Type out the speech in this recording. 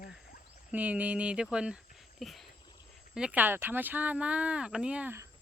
นี่นี่นี่ทุกคน บรรยากาศแบบธรรมชาติมากอันเนี้ย